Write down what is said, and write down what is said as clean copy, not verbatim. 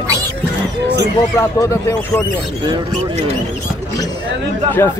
Se comprar toda, tem um chorinho aqui. Tem um chorinho aí.